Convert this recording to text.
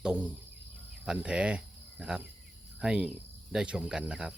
ตง พันธุ์แท้นะครับ ให้ได้ชมกันนะครับ